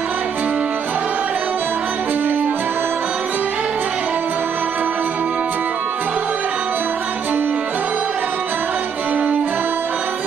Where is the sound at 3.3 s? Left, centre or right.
Right.